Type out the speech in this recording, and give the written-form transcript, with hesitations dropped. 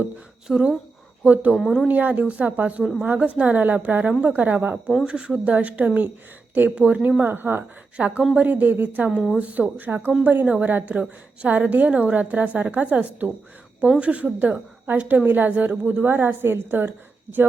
सुरू होतो, म्हणून या दिवसापासून माघस्नानाला प्रारंभ करावा. पौष शुद्ध अष्टमी ते पौर्णिमा हा शाकंभरी देवीचा महोत्सव शाकंभरी नवरात्र शारदीय नवरात्रासारखाच असतो. पौष शुद्ध अष्टमीला जर बुधवार असेल तर जप.